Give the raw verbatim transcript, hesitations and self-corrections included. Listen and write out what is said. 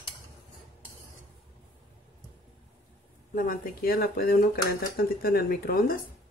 La mantequilla la puede uno calentar tantito en el microondas.